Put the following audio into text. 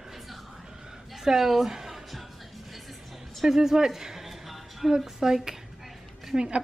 So this is what it looks like coming up.